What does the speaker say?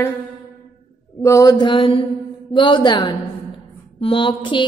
ગૌધન, ગૌદાન. મૌખિક.